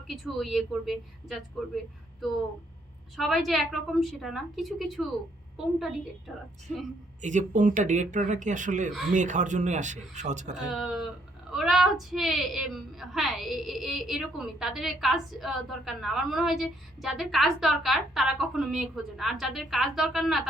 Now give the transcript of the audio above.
কিছু ইয়ে করবে, জাজ করবে। তো সবাই যে একরকম সেটা না, কিছু কিছু পোংটা ডিরেক্টর আছে। এই যে পোংটা ডিরেক্টররা কি আসলে মেয়ে খাওয়ার জন্যই আসে, সহজ কথায়? ওরা হচ্ছে হ্যাঁ, এরকমই, তাদের কাজ দরকার না। আমার মনে হয় যে যাদের কাজ দরকার তারা কখনো মেয়ে খোঁজে না, আর যাদের কাজ দরকার না।